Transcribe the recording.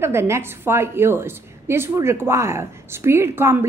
Of the next 5 years, this would require speed.